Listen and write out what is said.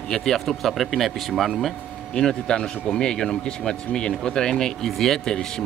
Γιατί αυτό που θα πρέπει να επισημάνουμε είναι ότι τα νοσοκομεία, οι υγειονομικοί σχηματισμοί γενικότερα είναι ιδιαίτερη